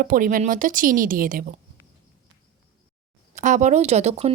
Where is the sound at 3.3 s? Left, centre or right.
Right.